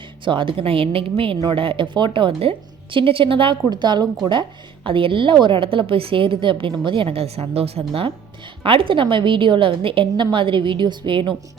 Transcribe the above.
So அதுக்கு நான் என்றைக்குமே என்னோடய எஃபோர்ட்டை வந்து சின்ன சின்னதாக கொடுத்தாலும் கூட அது எல்லாம் ஒரு இடத்துல போய் சேருது அப்படின்னும் போது எனக்கு அது சந்தோஷம்தான். அடுத்து நம்ம வீடியோவில் வந்து என்ன மாதிரி வீடியோஸ் வேணும்.